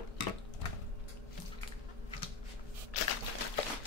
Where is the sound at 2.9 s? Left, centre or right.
Left.